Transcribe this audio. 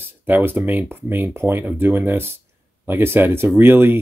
That was the main point of doing this. Like I said, it's a really